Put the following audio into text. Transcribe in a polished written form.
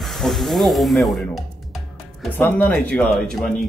そこが本命俺の。で、371が一番人